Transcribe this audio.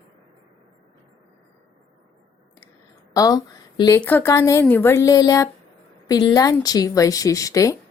अ. लेखकाने निवडलेल्या पिल्लांची वैशिष्ट्ये.